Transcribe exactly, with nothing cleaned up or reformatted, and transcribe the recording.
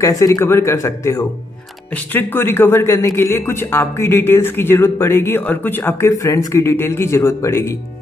कैसे रिकवर कर सकते हो। स्ट्रिक को रिकवर करने के लिए कुछ आपकी डिटेल्स की ज़रूरत पड़ेगी और कुछ आपके फ्रेंड्स की डिटेल की ज़रूरत पड़ेगी।